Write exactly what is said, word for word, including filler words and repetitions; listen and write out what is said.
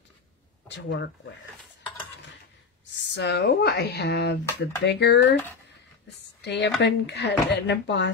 to work with. So I have the bigger Stampin' Cut and Emboss.